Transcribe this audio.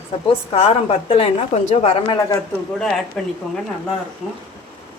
Suppose காரம் பத்தலைன்னா கொஞ்சம் வரமிளகாத்தூள் கூட ஆட் பண்ணிக்கோங்க, நல்லாயிருக்கும்.